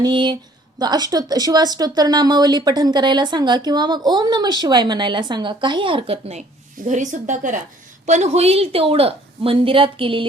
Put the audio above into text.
आणि शिवाष्टोत्तर नामावली पठण करायला सांगा किंवा मग ओम नमः शिवाय म्हणायला सांगा, काही हरकत नाही, घरी सुद्धा करा. पण होईल तेवढं मंदिरात केलेली.